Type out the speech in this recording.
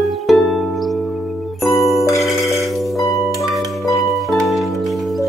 (no speech)